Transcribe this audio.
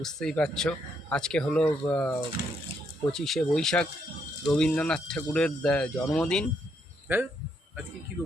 বুঝতেই পারছো, আজকে হলো 25শে বৈশাখ, রবীন্দ্রনাথ ঠাকুরের জন্মদিন। হ্যাঁ, আজকে কি?